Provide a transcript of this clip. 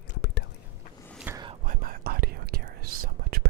Let me tell you why my audio gear is so much better.